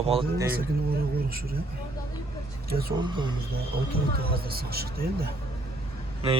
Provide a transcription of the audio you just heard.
Kalabalık değil. Yine oraya koyarız şuraya. Gerçi orada da olur da o tarafta fazla sıkışık değil de. Ne?